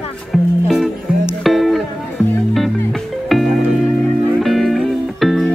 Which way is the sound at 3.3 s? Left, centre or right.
Centre.